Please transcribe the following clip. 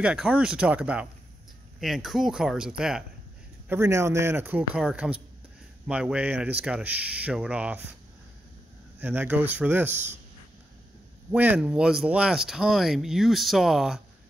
We got cars to talk about, and cool cars at that. Every now and then a cool car comes my way and I just got to show it off. And that goes for this. When was the last time you saw